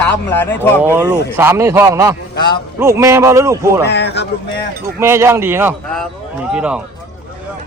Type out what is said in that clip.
ามหลานในท้อง โอ้ลูกสามในท้องเนาะ ครับ ลูกแม่บ่หรือลูกผู้ล่ะ แม่ครับลูกแม่ ลูกแม่ย่างดีเนาะ ครับ นี่พี่น้อง